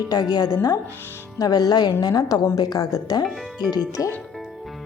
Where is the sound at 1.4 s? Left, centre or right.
Left.